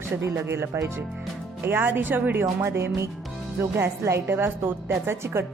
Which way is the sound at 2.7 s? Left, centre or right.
Right.